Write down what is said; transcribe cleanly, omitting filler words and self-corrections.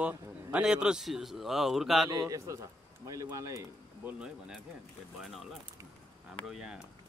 होइन, यत्रो हुर्काएको। यस्तो छ, मैले उहाँलाई बोल्नु है भनेको थिएँ, भेट भएन होला। हाम्रो यहाँ।